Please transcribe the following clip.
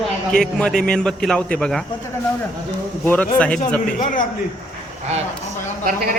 केकमध्ये मेणबत्ती लावते बघा गोरख साहेब जपे.